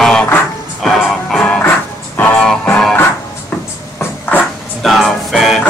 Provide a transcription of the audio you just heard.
Da fɛn.